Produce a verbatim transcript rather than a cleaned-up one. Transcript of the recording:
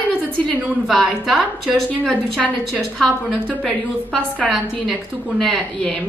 Në të cilin unë vajta, që është një nga dyqanet që është hapur në këtë periudhë pas karantine këtu ku ne jemi.